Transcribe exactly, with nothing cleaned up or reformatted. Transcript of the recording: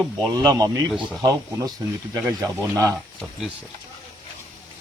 বললাম আমি কোথাও কোনো সেন্সিটিভ জায়গায় যাব না। Sir, please sir.